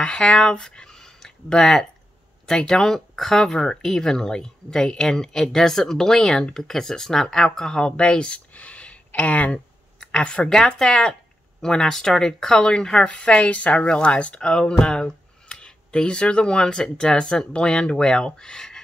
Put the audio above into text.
Have, but they don't cover evenly. And it doesn't blend because it's not alcohol based. And I forgot that when I started coloring her face, I realized, oh no, these are the ones that doesn't blend well.